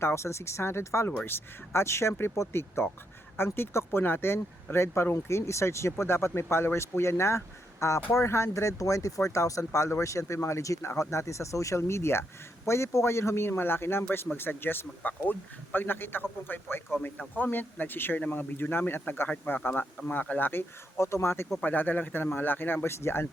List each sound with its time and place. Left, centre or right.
0.0 s speech: left
11.8 s speech: left
20.5 s speech: left
21.6 s speech: left